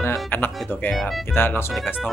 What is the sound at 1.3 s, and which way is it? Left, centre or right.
Speech, left.